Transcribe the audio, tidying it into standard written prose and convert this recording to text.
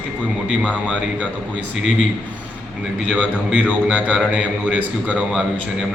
કે કોઈ મોટી મહામારી કાં તો કોઈ સીડીવી જેવા ગંભીર રોગના કારણે એમનું રેસ્ક્યુ કરવામાં આવ્યું છે અને એમના.